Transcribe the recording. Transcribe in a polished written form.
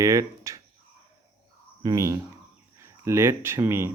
Let me, let me.